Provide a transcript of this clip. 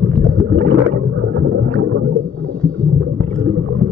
(no speech)